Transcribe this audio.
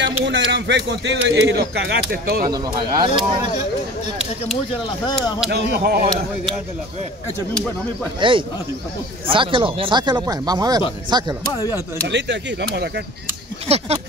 Teníamos una gran fe contigo y los cagaste todos. Cuando los agarro. Es que mucha era la fe, ¿verdad, Juan? No, muy grande la fe. Écheme un bueno a mí, pues. Ey, sáquelo, sáquelo pues. Vamos a ver, sáquelo. Salite de aquí, vamos a sacar.